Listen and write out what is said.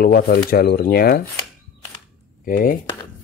Keluar dari jalurnya. Oke.